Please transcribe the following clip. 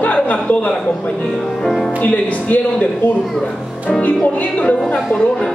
A toda la compañía y le vistieron de púrpura y poniéndole una corona.